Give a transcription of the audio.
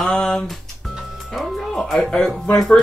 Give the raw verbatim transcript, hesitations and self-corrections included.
Um, I don't know. I, I when I first.